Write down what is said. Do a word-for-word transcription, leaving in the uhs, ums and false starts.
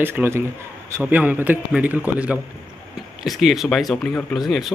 Closing है। Sophia homeopathic medical college Gawat, इसकी एक सौ बाईस ओपनिंग है और क्लोजिंग एक सौ।